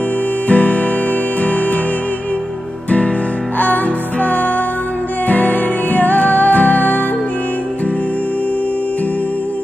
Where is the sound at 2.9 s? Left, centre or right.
Left.